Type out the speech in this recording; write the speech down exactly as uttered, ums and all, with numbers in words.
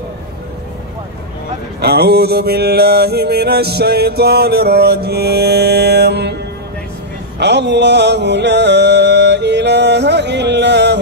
أعوذ بالله من الشيطان الرجيم. الله لا إله إلا.